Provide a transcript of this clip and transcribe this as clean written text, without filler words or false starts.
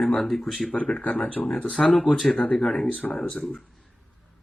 من دی خوشی پرگٹ کرنا چاہندے ہو، تاں سانوں کجھ ایداں دے گانے وی سنائیو ضرور۔